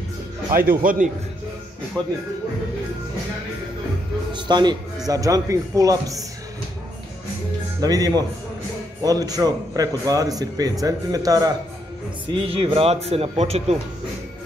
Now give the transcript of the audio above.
Ajde u hodnik, u hodnik. Stani za jumping pull-ups. Da vidimo. Odlično, preko 25 cm. Siđi, vrati se na početnu.